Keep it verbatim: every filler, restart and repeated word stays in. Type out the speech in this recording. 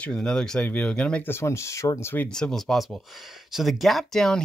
With another exciting video. I'm gonna make this one short and sweet and simple as possible. So the gap down